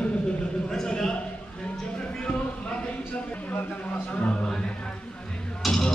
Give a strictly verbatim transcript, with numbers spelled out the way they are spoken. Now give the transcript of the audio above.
Por eso ya, yo prefiero más que hincharme. Vale, vale.